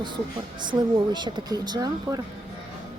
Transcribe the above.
Супер. Сливовий ще такий джемпер.